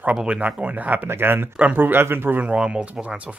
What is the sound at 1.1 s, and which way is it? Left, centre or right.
Speech, right.